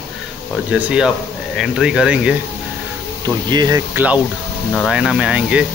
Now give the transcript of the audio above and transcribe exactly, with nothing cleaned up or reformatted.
और जैसे ही आप एंट्री करेंगे तो ये है क्लाउड नारायणा में आएंगे।